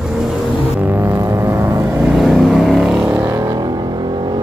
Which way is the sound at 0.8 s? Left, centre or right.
Right.